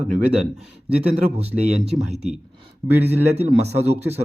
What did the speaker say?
निवेदन, जितेंद्र भोसले यांची माहिती. बीड जिल्ह्यातील मस्साजोगचे.